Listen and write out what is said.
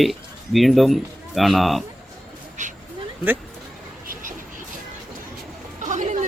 വീണ്ടും കാണാം. എന്ത്?